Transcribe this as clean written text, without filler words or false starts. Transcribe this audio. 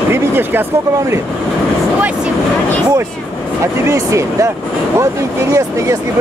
Ребятишки, а сколько вам лет? 8. 8. А тебе 7, да? Вот интересно, если бы